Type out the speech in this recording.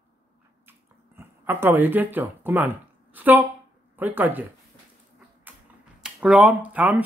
아까 얘기했죠. 그만. 스톱! 거기까지. 그럼 다음.